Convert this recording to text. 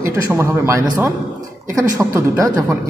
এটা সমান হবে -1। এখানে শর্ত দুটা, যখন।